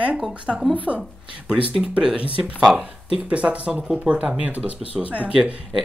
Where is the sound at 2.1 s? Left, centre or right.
Right.